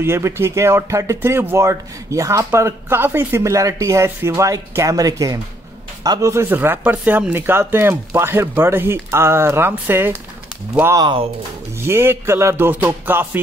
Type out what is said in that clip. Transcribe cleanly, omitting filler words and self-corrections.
ये भी ठीक है। और 33 वॉट यहाँ पर काफी सिमिलैरिटी है सिवाय कैमरे के। अब दोस्तों इस रैपर से हम निकालते हैं बाहर बड़े ही आराम से। वाओ, ये कलर दोस्तों काफी